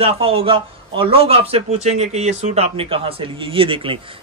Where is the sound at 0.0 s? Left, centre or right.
Centre.